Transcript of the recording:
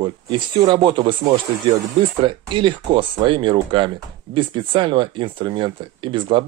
И всю работу вы сможете сделать быстро и легко своими руками, без специального инструмента и без глобального.